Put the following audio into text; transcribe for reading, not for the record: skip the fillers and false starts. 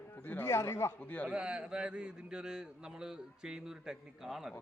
പുതിയ അറിവാ. പുതിയ അതായത് ഇതിന്റെ ഒരു നമ്മൾ ചെയ്യുന്ന ഒരു ടെക്നിക്കാണത്.